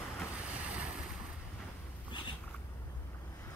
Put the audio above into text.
(no speech)